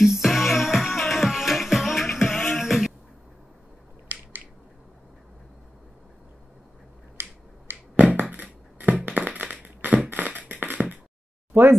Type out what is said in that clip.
Pois